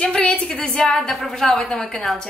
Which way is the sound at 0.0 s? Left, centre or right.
Centre.